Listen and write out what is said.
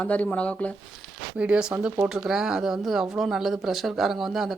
Gandhari மிளகாக்குள்ள videos வந்து போட்டிருக்கிறேன். அது வந்து அவ்வளோ நல்லது. ப்ரெஷர்காரங்க வந்து அந்த.